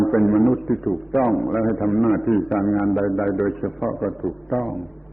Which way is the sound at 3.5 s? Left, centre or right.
Left.